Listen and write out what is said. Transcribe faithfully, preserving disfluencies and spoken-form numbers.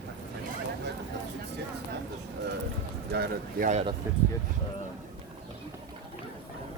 Das sitzt jetzt, ne? Das, äh, ja, ja, das, ja, ja, das sitzt jetzt. Äh,